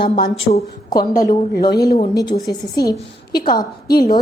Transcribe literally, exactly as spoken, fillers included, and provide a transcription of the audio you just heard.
మంచు కొండలు లోయలు అన్నీ చూసేసేసి ఇక ఈ లోయ.